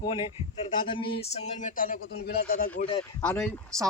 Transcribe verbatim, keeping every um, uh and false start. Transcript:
कोण आहे? तर दादा, मी संगमनेर तालुक्यातून विलास दादा घोडे आलोय.